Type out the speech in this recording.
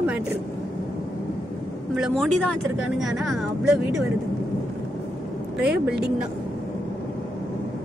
Matter. நம்மள மோடி தான் வச்சிருக்கானுங்க, ஆனால் அவ்வளோ வீடு வருது. ஒரே பில்டிங் தான்.